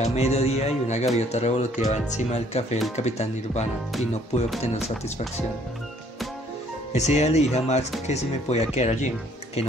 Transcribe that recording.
Mediodía y una gaviota revoloteaba encima del café del Capitán Nirvana y no pude obtener satisfacción. Ese día le dije a Max que si me podía quedar allí, que no.